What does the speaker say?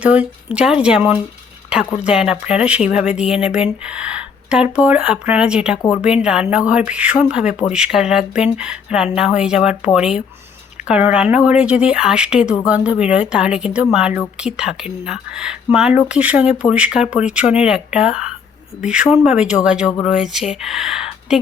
তো যার যেমন ঠাকুর দেন আপনারা সেইভাবে দিয়ে নেবেন। তারপর আপনারা যেটা করবেন, রান্নাঘর ভীষণভাবে পরিষ্কার রাখবেন রান্না হয়ে যাওয়ার পরে, কারণ রান্নাঘরে যদি আষ্টে দুর্গন্ধ বেরোয় তাহলে কিন্তু মা লক্ষ্মী থাকেন না। মা লক্ষ্মীর সঙ্গে পরিষ্কার পরিচ্ছন্নের একটা ভীষণভাবে যোগাযোগ রয়েছে।